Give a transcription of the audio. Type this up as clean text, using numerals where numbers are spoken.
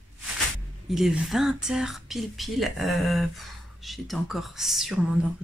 Il est 20h pile pile. J'étais encore sur mon ordi.